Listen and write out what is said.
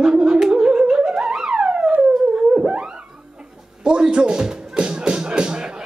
Bodito.